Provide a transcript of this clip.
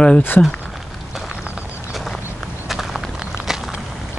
Нравится.